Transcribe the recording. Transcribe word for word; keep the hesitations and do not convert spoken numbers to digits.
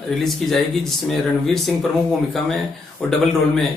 Release की जाएगी, जिसमें रणवीर सिंह प्रमुख भूमिका में और डबल रोल में।